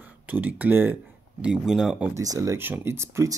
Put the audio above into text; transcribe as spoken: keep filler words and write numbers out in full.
to declare the winner of this election. It's pretty.